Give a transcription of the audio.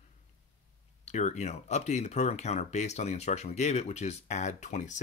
Or, you know, updating the program counter based on the instruction we gave it, which is add 26.